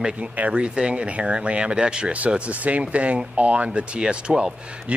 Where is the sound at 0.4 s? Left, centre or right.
Right.